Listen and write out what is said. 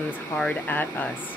Hard at us.